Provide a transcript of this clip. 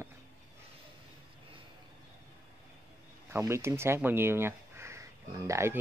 Không biết chính xác bao nhiêu nha. Mình để.